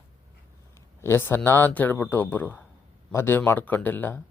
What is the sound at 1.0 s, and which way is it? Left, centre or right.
Speech, left.